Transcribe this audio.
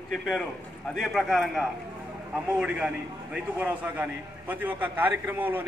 చెప్పారో అదే ప్రకారంగా అమ్మఒడి కానీ, రైతు భరోసా కానీ ప్రతి ఒక్క కార్యక్రమంలో.